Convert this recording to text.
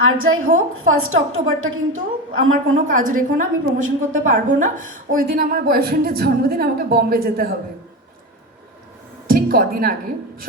আর যাই হোক, 1 অক্টোবরটা কিন্তু আমার কোনো কাজ রেখো না, আমি প্রমোশন করতে পারবো না। ওই দিন আমার বয়ফ্রেন্ডের জন্মদিন, আমাকে বম্বে যেতে হবে। ঠিক কদিন আগে।